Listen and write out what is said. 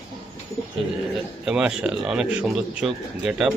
মাশাআল্লাহ, অনেক সুন্দর চোখ, গেট আপ।